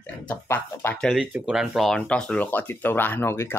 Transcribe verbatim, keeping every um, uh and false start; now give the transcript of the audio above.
Cepak padahal iki cukuran plontos lho, kok diturahno ki gak.